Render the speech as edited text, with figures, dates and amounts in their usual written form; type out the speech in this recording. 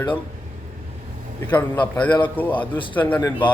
ఇక్కడ ఉన్న ప్రజలకు అదృష్టంగా నేను.